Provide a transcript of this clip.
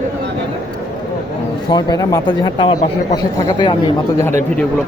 সময় পাই না। মাতাজি হাটটা আমার বাসার পাশে থাকাতে আমি মাতাজি হাটের ভিডিওগুলো।